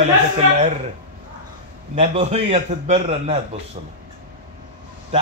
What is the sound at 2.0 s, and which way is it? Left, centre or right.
A man's voice, centre.